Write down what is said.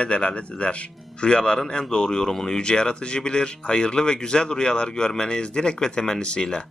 Delalet eder. Rüyaların en doğru yorumunu yüce yaratıcı bilir. Hayırlı ve güzel rüyalar görmeniz dilek ve temennisiyle.